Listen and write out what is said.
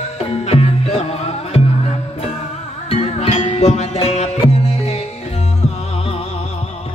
Mato mabang rampung ndang.